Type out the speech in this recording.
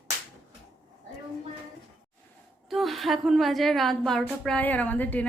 তো এখন বাজে রাত 12টা প্রায়, আর আমাদের ডিনার।